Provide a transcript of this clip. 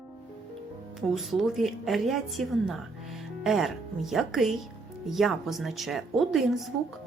У слові рятівна Р м'який, я позначає один звук.